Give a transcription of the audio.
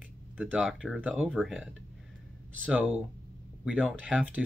the doctor the overhead. So we don't have to